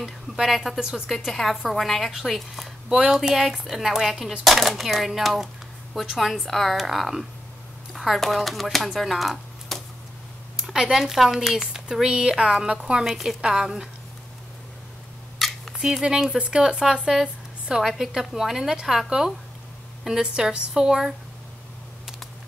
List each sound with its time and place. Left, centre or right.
0.4 s a woman's voice: centre
0.7 s a woman's voice: centre
8.9 s a sound: centre
10.6 s speech: centre
13.0 s speech: centre
15.3 s a sound: centre
15.7 s speech: centre